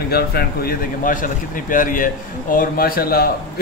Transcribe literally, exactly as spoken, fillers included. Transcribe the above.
Girlfriend को। ये देखें माशाल्लाह कितनी प्यारी है और माशाल्लाह।